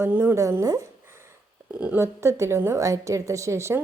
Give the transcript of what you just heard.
ഒന്നുകൂടെ ഒന്ന് മൊത്തത്തിലൊന്ന് വഴറ്റിയെടുത്ത ശേഷം.